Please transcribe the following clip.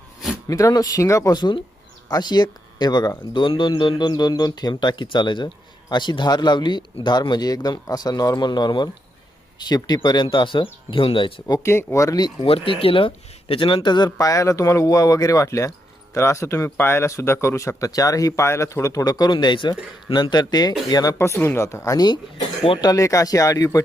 मित्रांनो, शिंगापासून अशी एक, हे बघा, दोन दोन दोन दोन दोन दोन थेंब टाकीत चालायचं. अशी धार लावली, धार म्हणजे एकदम असा नॉर्मल नॉर्मल शेपटीपर्यंत असं घेऊन जायचं. ओके, वरती केलं. त्याच्यानंतर जर पायाला तुम्हाला उवा वगैरे वाटल्या तर असं तुम्ही पायाला सुद्धा करू शकता. चारही पायाला थोडं थोडं करून द्यायचं, नंतर ते यांना पसरून जातं. आणि पोटाला एक अशी आडवी पट्टी.